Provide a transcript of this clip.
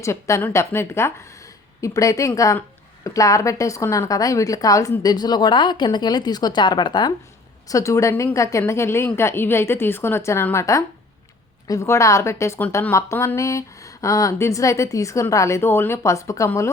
చెప్తాను డెఫినెట్గా. ఇప్పుడైతే ఇంకా ఇట్లా ఆరబెట్టేసుకున్నాను కదా, వీటికి కావాల్సిన దినుసులు కూడా కిందకి వెళ్ళి తీసుకొచ్చి ఆరబెడతా. సో చూడండి, ఇంకా కిందకి వెళ్ళి ఇంకా ఇవి అయితే తీసుకొని వచ్చాను అనమాట. ఇవి కూడా ఆరబెట్టేసుకుంటాను. మొత్తం అన్నీ దినుసులు అయితే తీసుకుని రాలేదు, ఓన్లీ పసుపు కమ్ములు.